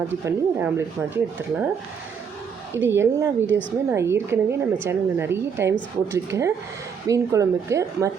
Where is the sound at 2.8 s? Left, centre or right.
Centre.